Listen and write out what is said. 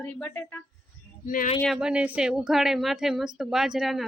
બટેટા ને અહીંયા બને છે ઉઘાડે માથે મસ્ત બાજરાના.